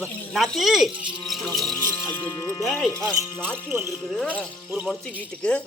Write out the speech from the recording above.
நாத்தி, ஐயோ டேய், நாத்தி வந்திருக்குது ஒரு மனுஷன் வீட்டுக்கு.